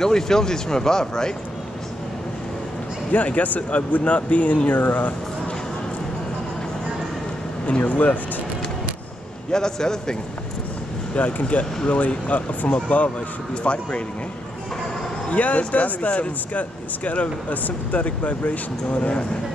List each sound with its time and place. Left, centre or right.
0.0 s speech: centre
3.1 s speech: left
7.6 s speech: left
9.5 s speech: centre
11.1 s speech: left
15.2 s speech: left